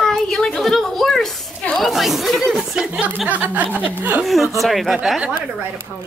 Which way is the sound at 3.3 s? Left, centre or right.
Right.